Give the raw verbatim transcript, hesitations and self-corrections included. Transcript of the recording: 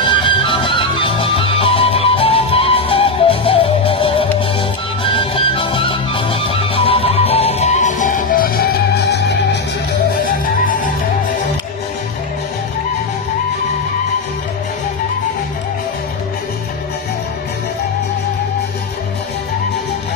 (no speech)